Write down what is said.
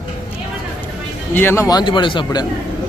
ఈ అన్న వాంతి పడేసి అప్పుడే.